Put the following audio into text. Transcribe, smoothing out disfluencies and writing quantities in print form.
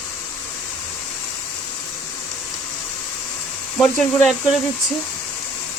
মরিচের গুঁড়ো অ্যাড করে দিচ্ছি।